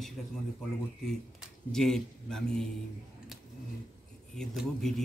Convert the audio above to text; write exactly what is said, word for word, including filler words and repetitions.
সেটা তোমাদের পরবর্তী যে আমি ইয়ে দেবো ভিডিও।